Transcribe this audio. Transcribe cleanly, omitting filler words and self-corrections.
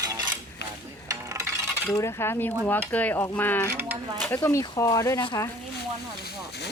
ดูนะคะ มีหัวเกยออกมา ม้วนไว้ แล้วก็มีคอด้วยนะคะ ตรงนี้ม้วนค่ะหลวงพ่อ